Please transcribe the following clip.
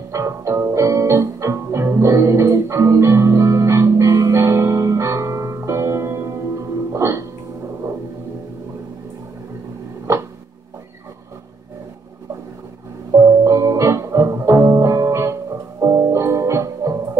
Let it be.